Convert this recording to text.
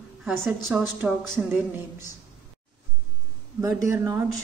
assets or stocks in their names. But they are not